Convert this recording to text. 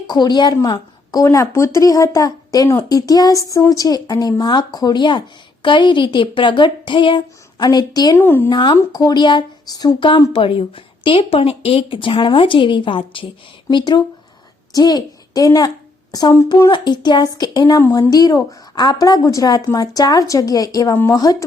ખોડિયારમાં કોના પુત્રી હતા, તેનો ઇતિહાસ શું છે અને મા ખોડિયાર કઈ રીતે પ્રગટ થયા અને તેનું નામ ખોડિયાર શું કામ પડ્યું, તે પણ એક જાણવા જેવી વાત છે. મિત્રો, જે તેના સંપૂર્ણ ઇતિહાસ કે એના મંદિરો આપણા ગુજરાતમાં ચાર જગ્યાએ એવા મહત્વ.